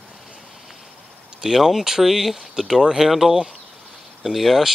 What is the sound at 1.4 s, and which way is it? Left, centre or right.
Speech, centre.